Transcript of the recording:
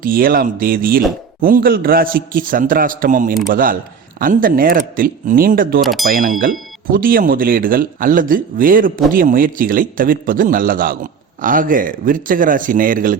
7ஆம் தேதியில் உங்கள் ராசிக்கு சந்திராஷ்டமம் என்பதால் அந்த நேரத்தில் நீண்ட தூர பயணங்கள், புதிய முதலீடுகள் அல்லது வேறு புதிய முயற்சிகளை தவிர்ப்பது நல்லதாகும். ஆக விருச்சிக ராசி நேயர்களுக்கு